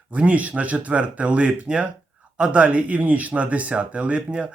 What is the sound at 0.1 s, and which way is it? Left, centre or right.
A man's voice, right.